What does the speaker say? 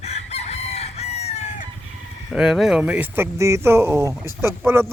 Ayan oh, may stag dito oh. Stag pala to.